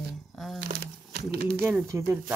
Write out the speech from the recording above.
아. 이게 이제는 제대로.